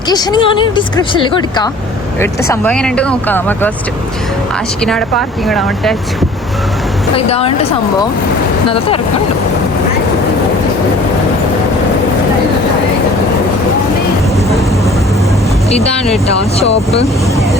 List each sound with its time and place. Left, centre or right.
0.1 s speech: centre
4.8 s speech: centre
7.2 s speech: centre
16.6 s speech: centre